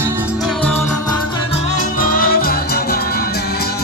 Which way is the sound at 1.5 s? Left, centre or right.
Left.